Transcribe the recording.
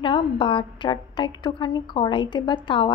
বাটারটা একটুখানি কড়াইতে বা তাওয়া।